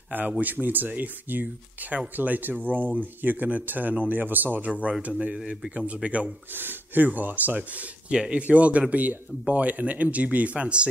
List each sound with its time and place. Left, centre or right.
0.4 s speech: right
6.0 s speech: right
6.5 s speech: right
8.1 s speech: centre